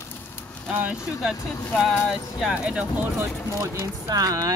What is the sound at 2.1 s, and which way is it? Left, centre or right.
Speech, centre.